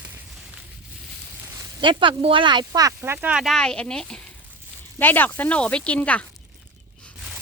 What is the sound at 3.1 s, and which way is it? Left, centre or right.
Speech, centre.